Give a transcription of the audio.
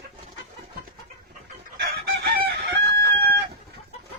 (no speech)